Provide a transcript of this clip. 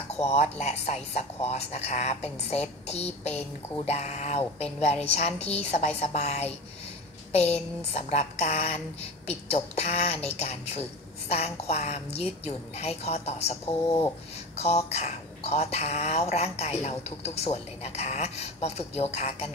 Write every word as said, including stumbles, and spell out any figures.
Squat และ Side Squat นะคะ เป็นเซตที่เป็น cool down เป็น variation ที่สบายๆ เป็นสำหรับการปิดจบท่าในการฝึกสร้างความยืดหยุ่นให้ข้อต่อสะโพก ข้อเข่า ข้อเท้า ร่างกายเราทุกๆส่วนเลยนะคะ มาฝึกโยคะกัน